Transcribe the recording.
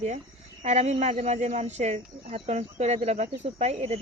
দিয়ে। আর আমি মাঝে মাঝে মানুষের হাত খরচ করে দিলে বা কিছু পাই, এটা।